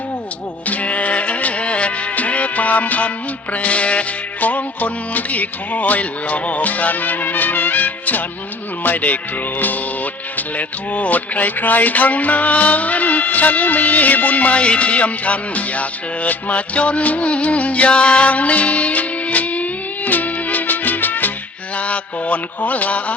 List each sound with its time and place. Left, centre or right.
0.7 s music: left
3.5 s speech: left
20.1 s music: left
21.8 s mantra: left